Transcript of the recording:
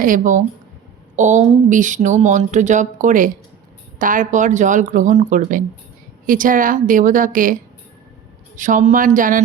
এবং ওং বিষ্ণু মন্ত্র জপ করে তারপর জল গ্রহণ করবেন। এছাড়া দেবতাকে সম্মান জানানো।